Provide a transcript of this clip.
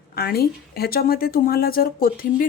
आणि ह्याच्यामध्ये तुम्हाला जर कोथिंबीर